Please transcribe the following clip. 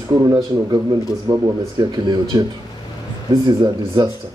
Shukuru national government kwa sababu wamesikia kilio chetu. This is a disaster.